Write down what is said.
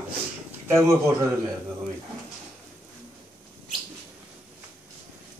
Ten unha cousa de medo, amigo mío.